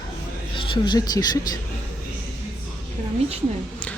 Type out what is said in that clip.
Що вже тішить. Керамічне?